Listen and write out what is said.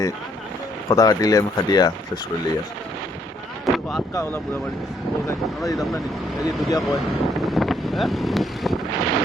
কথা কাটিলে আমি খাটিয়া শেষ করলি। আর আটকা ওলা বুড়া বাড়ি আমরা দিতাম না নি, এই দুটিয়া কয়। হ্যাঁ।